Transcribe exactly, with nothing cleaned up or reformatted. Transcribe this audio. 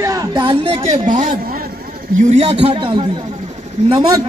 डालने के बाद यूरिया खाद डाल दिया, नमक।